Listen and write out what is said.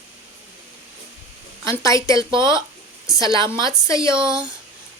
Ang title po, Salamat sa Iyo.